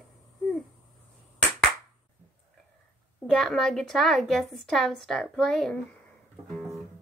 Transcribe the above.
Got my guitar, guess it's time to start playing.